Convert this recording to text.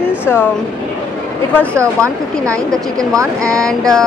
It was 159, the chicken one, and